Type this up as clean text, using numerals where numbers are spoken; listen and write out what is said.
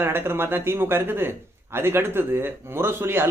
நடக்கிற மாதிரி தான் திமுக இருக்குது. அதுக்கு அடுத்தது முரசொலி.